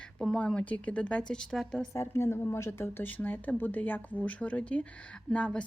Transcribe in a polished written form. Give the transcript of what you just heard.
По-моєму, тільки до 24 серпня, але ви можете уточнити, буде як в Ужгороді на.